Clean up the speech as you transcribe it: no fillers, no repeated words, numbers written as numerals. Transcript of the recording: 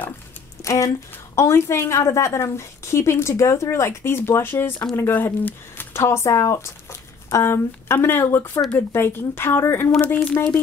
And only thing out of that that I'm keeping to go through, like these blushes, I'm going to go ahead and toss out. I'm going to look for a good baking powder in one of these maybe.